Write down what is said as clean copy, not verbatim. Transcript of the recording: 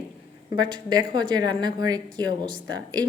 But দেখো যে রান্নাঘরে কি অবস্থা। এই।